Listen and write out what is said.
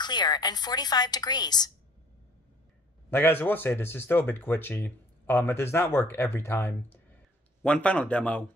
Clear and 45 degrees. Now guys, I will say this is still a bit glitchy. It does not work every time. One final demo.